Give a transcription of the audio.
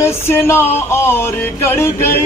सिना और गड़ गई।